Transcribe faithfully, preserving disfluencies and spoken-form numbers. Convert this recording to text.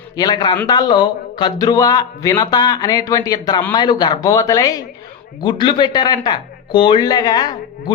ఇలా గ్రంథాల్లో కద్రువ, వినత అనేటువంటి ఇద్దరు అమ్మాయిలు గర్భవతులై గుడ్లు పెట్టారంట. కోళ్ళగా.